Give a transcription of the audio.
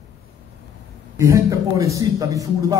Y gente pobrecita, mi suburbana.